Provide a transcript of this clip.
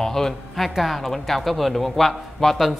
Hơn, 2K nó vẫn cao cấp hơn đúng không các bạn? Và tần